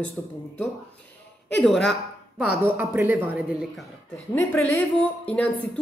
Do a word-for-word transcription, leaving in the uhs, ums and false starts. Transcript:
Questo punto ed ora vado a prelevare delle carte. Ne prelevo innanzitutto.